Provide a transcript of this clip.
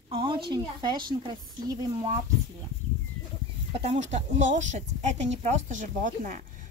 Очень fashion красивый мопсли. Потому что лошадь — это не просто животное.